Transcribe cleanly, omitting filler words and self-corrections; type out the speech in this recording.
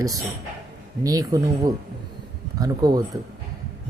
తెలుసు. నీకు నువ్వు అనుకోవద్దు.